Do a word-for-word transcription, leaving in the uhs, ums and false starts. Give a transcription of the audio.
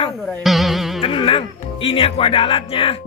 Doraemon. Tenang, ini aku ada alatnya.